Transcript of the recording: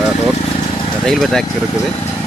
Road railway track இருக்குது.